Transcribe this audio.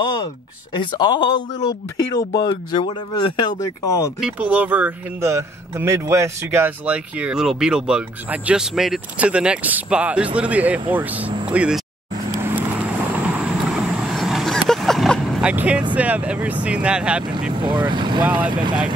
Bugs. It's all little beetle bugs or whatever the hell they're called. People over in the Midwest, you guys like your little beetle bugs. I just made it to the next spot. There's literally a horse. Look at this. I can't say I've ever seen that happen before while I've been back.